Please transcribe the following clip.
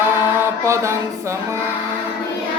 Padaṃ samādiyāmi.